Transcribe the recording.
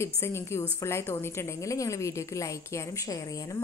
Tips നിങ്ങൾക്ക് യൂസ്ഫുള്ളായി തോന്നിയിട്ടുണ്ടെങ്കിൽ ഞങ്ങൾ വീഡിയോയ്ക്ക് ലൈക്ക് ചെയ്യാനും ഷെയർ ചെയ്യാനും.